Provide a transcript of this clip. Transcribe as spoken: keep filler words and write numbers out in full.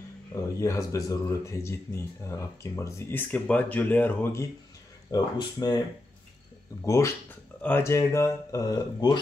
ये हस्ब ज़रूरत है, जितनी आपकी मर्ज़ी। इसके बाद जो लेयर होगी उसमें गोश्त आ जाएगा। गोश्त।